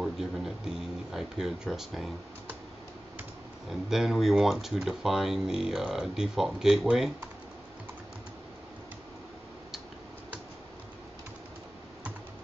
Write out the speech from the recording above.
We're giving it the IP address name. And then we want to define the default gateway.